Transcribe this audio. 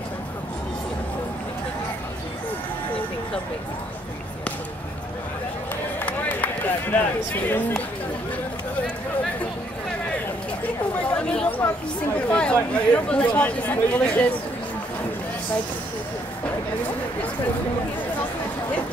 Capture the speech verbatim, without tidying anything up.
They play club baseball. Single file. No talking. Like this. Like.